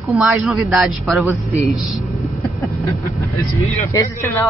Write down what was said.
Com mais novidades para vocês. Esse vídeo Esse sinal.